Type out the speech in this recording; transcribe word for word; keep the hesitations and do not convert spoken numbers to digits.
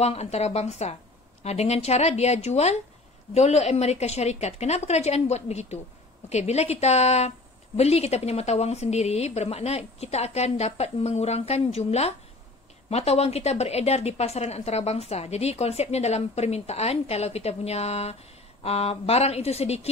Wang antarabangsa. Ha, dengan cara dia jual dolar Amerika Syarikat. Kenapa kerajaan buat begitu? Okey, bila kita beli kita punya mata wang sendiri, bermakna kita akan dapat mengurangkan jumlah mata wang kita beredar di pasaran antarabangsa. Jadi konsepnya dalam permintaan, kalau kita punya uh, barang itu sedikit,